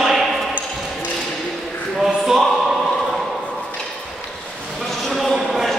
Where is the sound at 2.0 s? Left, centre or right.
Centre.